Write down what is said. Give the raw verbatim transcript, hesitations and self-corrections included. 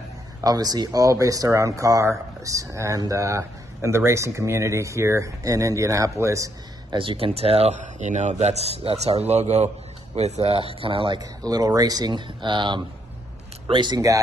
Obviously, all based around cars and, uh, and the racing community here in Indianapolis. As you can tell, you know, that's, that's our logo with, uh, kinda like a little racing, um, racing guy.